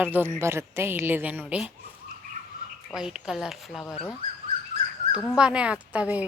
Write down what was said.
ಒಂದು ಬರುತ್ತೆ, ಇಲ್ಲಿದೆ ನೋಡಿ white colour flower. ತುಂಬಾ ಆಗ್ತವೆ.